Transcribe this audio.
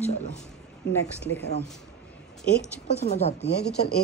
चलो नेक्स्ट लेकर आऊँ। एक चप्पल समझ आती है कि चल।